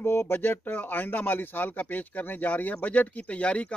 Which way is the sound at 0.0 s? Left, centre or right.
Left.